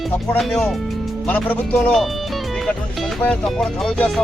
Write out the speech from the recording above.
తప్పకుండా మేము మన ప్రభుత్వంలో మీకు అటువంటి సదుపాయాలు తప్పకుండా కలుగ చేస్తాం.